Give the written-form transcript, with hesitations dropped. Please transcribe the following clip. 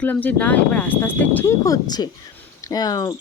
দেখলাম যে না, এবার আস্তে আস্তে ঠিক হচ্ছে।